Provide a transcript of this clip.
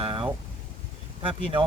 า ถ้าพี่น้อง